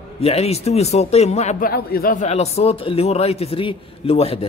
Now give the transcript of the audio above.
يعني يستوي صوتين مع بعض اضافه على الصوت اللي هو ال right 3 لوحده.